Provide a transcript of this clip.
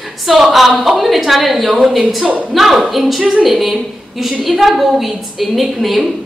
So opening a channel in your own name. So now, in choosing a name, you should either go with a nickname.